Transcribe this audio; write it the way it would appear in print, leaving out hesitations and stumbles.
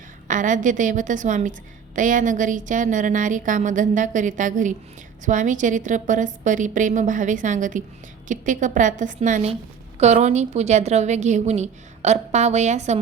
आराध्य दैवत स्वामीच. तया नगरीच्या नरनारी कामधंदा करिता घरी स्वामिचरित्र परस्परी प्रेमभावे सांगती. कित्येक प्रातःस्नाने करोनी पूजाद्रव्य घेऊनी अर्पावया.